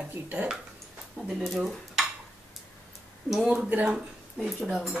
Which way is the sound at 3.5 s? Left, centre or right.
Centre.